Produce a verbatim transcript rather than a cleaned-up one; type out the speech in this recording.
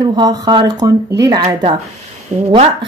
خارق للعادة. و.